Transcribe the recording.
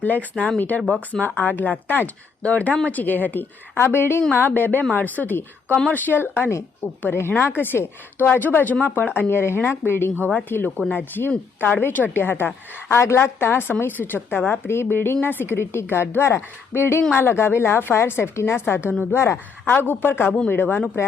કોમ્પ્લેક્સના metre બોક્સમાં આગ લાગતા જ દોડધામ મચી ગઈ હતી. આ બિલ્ડિંગમાં બે બે માળ સુધી કોમર્શિયલ અને ઉપર રહેણાંક છે, તો આજુબાજુમાં પણ અન્ય રહેણાંક બિલ્ડિંગ હોવાથી લોકોના જીવ તાળવે ચોંટ્યા હતા. આગ લાગતા સમય સૂચકતા વાપરી બિલ્ડિંગના સિક્યુરિટી ગાર્ડ દ્વારા બિલ્ડિંગમાં લગાવેલા ફાયર સેફ્ટીના સાધનો દ્વારા આગ ઉપર કાબૂ મેળવવાનો પ્રયાસ.